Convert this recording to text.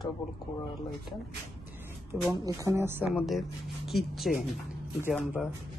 বড় কোরাল এটা। এবং এখানে আছে আমাদের কিচেন, যে আমরা।